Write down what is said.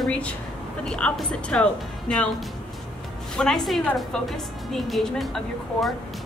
Reach for the opposite toe. Now, when I say you got to focus the engagement of your core,